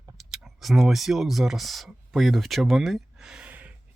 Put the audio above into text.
З Новосілок зараз поїду в Чабани.